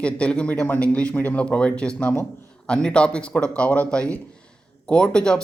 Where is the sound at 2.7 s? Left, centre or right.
Centre.